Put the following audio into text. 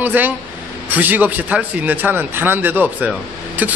평생 부식 없이 탈 수 있는 차는 단 한 대도 없어요. 특수.